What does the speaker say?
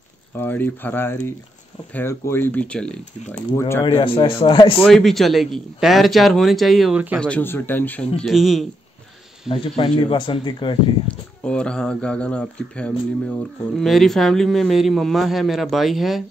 Audi, Ferrari, और फिर कोई भी चलेगी भाई, वो चक्कर नहीं है। कोई भी चलेगी, टायर चार होने चाहिए और क्या भाई। सो टेंशन कहीं। पन्नी बसंती काफी। और हाँ गगन, आपकी फैमिली में और कौन? मेरी फैमिली में मेरी मम्मा है, मेरा भाई है।